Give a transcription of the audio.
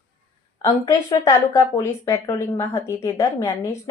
અંકલેશ્વર તાલુકા police પેટ્રોલિંગમાં હતી તે દરમિયાન નેશનલ